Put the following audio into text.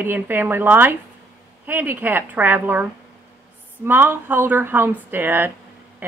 Canadian Family Life, Handicapped Traveler, Smallholder Homestead,